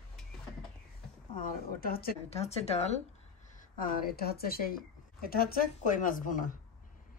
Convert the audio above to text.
আর ওটা হচ্ছে, এটা হচ্ছে ডাল, আর এটা হচ্ছে কই মাছ ভুনা।